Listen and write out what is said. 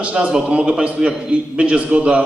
Nazwał, to mogę Państwu, jak będzie zgoda,